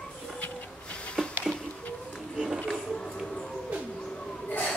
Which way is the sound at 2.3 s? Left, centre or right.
Centre.